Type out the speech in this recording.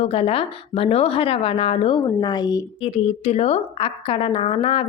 గల మనోహర వనాలు ఉన్నాయి. ఈ రీతిలో అక్కడ నానా.